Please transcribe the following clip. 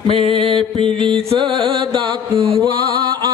මේ පිරිස දක්වා.